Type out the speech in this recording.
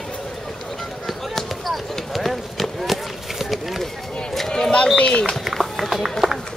Bien, Bauti.